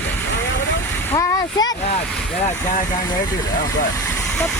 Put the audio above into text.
હા હા સર. જરા જરા જરા. હા, બસ.